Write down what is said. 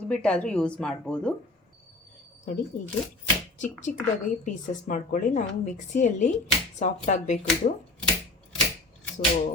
ಬಿಟ್ಟಾದರೂ use ಮಾಡ್ಬೋದು. ನೋಡಿ, ಹೀಗೆ ಚಿಕ್ಕ ಚಿಕ್ಕದಾಗಿ ಪೀಸಸ್ ಮಾಡ್ಕೊಳ್ಳಿ. ನಾವು ಮಿಕ್ಸಿಯಲ್ಲಿ ಸಾಫ್ಟ್ ಆಗಬೇಕು ಇದು. ಸೊ.